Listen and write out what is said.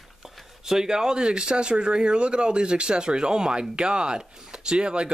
So you got all these accessories right here. Look at all these accessories. Oh my god. So you have like